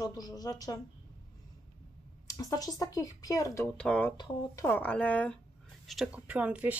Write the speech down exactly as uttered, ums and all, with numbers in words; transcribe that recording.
Dużo rzeczy. Znaczy z takich pierdół to, to, to, ale jeszcze kupiłam dwie.